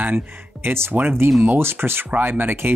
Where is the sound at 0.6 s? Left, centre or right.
Right.